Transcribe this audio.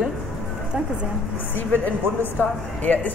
Danke sehr. Sie will in den Bundestag. Er ist